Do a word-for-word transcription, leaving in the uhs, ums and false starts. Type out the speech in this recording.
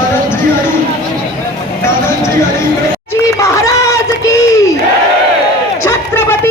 जी महाराज की, छत्रपती.